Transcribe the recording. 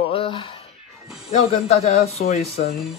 我要跟大家说一声。